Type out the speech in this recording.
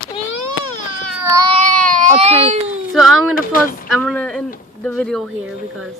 Okay, so I'm gonna pause. I'm gonna end the video here because.